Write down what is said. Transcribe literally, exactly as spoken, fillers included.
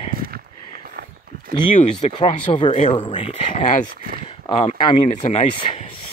Use the crossover error rate as, um, I mean, it's a nice